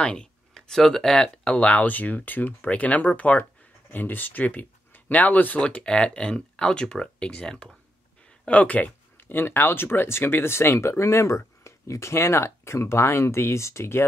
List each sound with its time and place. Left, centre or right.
0.0 s speech: centre
8.5 s a sound: left
9.4 s speech: left